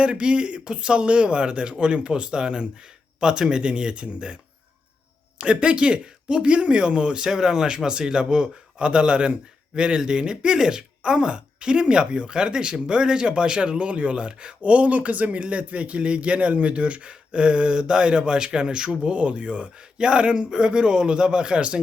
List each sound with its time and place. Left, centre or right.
0.0 s speech: right
5.4 s speech: right